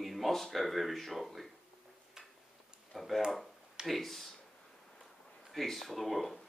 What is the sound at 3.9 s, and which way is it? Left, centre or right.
Speech, centre.